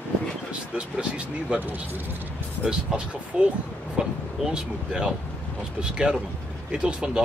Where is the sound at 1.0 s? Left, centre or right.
Centre.